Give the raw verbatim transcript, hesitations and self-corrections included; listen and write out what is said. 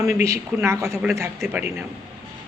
আমি বেশিক্ষণ না কথা বলে থাকতে পারি না।